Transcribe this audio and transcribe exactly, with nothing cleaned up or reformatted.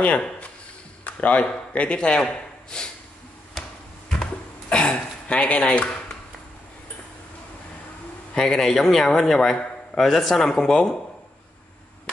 Nha. Rồi cây tiếp theo, hai cây này, hai cây này giống nhau hết nha bạn. E Z sáu năm không bốn.